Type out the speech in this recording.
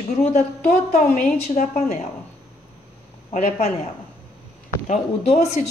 Desgruda totalmente da panela. Olha a panela. Então, o doce de